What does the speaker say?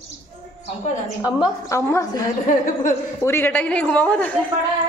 हमको जाने। अम्मा अम्मा पूरी कटाई नहीं घुमावा था।